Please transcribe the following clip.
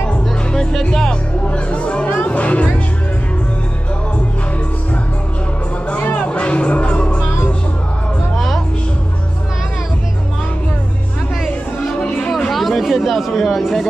You've been kicked out. Huh? You've been kicked out, sweetheart. You can't go.